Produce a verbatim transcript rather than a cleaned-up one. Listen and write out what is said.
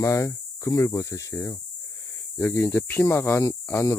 말 그물버섯이에요. 여기 이제 피막 안, 안으로.